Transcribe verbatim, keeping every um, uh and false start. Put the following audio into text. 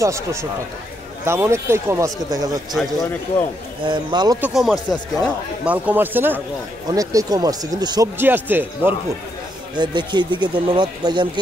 আটশো টাকা। দাম অনেকটাই কম আজকে দেখা যাচ্ছে। অনেক কম, মালও তো কম আসছে আজকে। হ্যাঁ, মাল কম আসছে না, অনেকটাই কম আসছে, কিন্তু সবজি আসছে ভরপুর। দেখি এইদিকে। ধন্যবাদ ভাইজানকে।